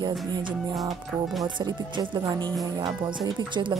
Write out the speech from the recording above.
भी हैं जिनमें आपको बहुत सारी पिक्चर्स लगानी है या बहुत सारी पिक्चर्स।